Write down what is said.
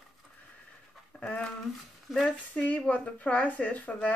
Let's see what the price is for that.